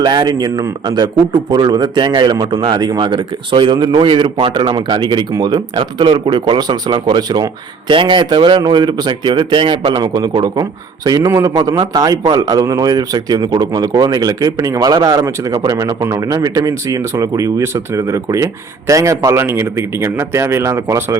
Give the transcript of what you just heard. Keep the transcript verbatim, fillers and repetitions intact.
லாரின் என்னும் அந்த கூட்டு பொருள் வந்து தேங்காயில் மட்டும்தான் அதிகமாக இருக்குது. ஸோ இது வந்து நோய் எதிர்ப்பு ஆற்றல் நமக்கு அதிகரிக்கும் போது ரத்தத்தில் இருக்கக்கூடிய கொலஸ்ட்ரால்ஸ் எல்லாம் குறைச்சிரும். தேங்காயை தவிர நோய் எதிர்ப்பு சக்தி வந்து தேங்காய் பால் நமக்கு வந்து கொடுக்கும். ஸோ இன்னும் வந்து பார்த்தோம்னா தாய்ப்பால் அது வந்து நோய் எதிர்ப்பு சக்தி வந்து கொடுக்கும் அந்த குழந்தைகளுக்கு. இப்போ நீங்கள் வளர ஆரம்பிச்சதுக்கப்புறம் என்ன பண்ணணும் அப்படின்னா, விட்டமின் சி என்று சொல்லக்கூடிய உயிர் சத்து இருந்திருக்கக்கூடிய தேங்காய் பால்லாம் நீங்கள் எடுத்துக்கிட்டீங்க அப்படின்னா தேவையில்லாத கொலஸ்ட்ரால்.